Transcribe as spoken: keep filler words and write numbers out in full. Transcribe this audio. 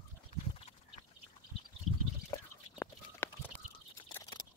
(no speech)